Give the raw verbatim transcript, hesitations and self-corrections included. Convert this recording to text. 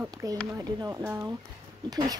Game, I do not know. I'm pretty sure.